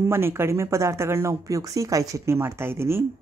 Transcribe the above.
ತುಂಬಾ ಕಡಿಮೆ ಪದಾರ್ಥಗಳನ್ನ ಉಪಯೋಗಿಸಿ ಕಾಯಿ ಚಟ್ನಿ ಮಾಡ್ತಾಯಿದ್ದೀನಿ.